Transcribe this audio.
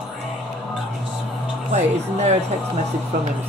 Wait, isn't there a text message from him?